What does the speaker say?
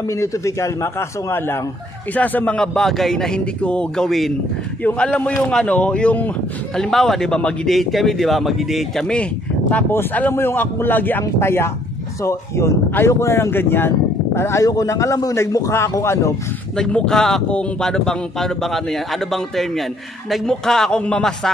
Kami ni Tofe Calma, kaso nga lang, isa sa mga bagay na hindi ko gawin, yung alam mo yung ano, yung halimbawa, 'di ba, mag-date kami, 'di ba, mag-date kami. Tapos alam mo yung ako lagi ang taya. So, yun, ayoko na ng ganyan. Ayoko nang, alam mo yung nagmukha akong ano, nagmukha akong, paano bang ano yan, ano bang term yan? Nagmukha akong mamasa.